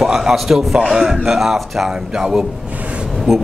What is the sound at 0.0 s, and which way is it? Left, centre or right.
A man's voice, centre.